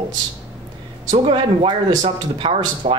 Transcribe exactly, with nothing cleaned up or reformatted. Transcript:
So we'll go ahead and wire this up to the power supply.